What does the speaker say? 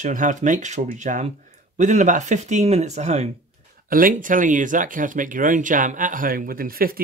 On how to make strawberry jam within about 15 minutes at home. A link telling you exactly how to make your own jam at home within 15